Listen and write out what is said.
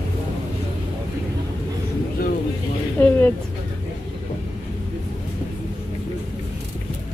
Güzel olmuş. Evet.